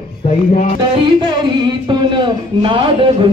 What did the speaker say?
सह्या दरी दरीतून नाद.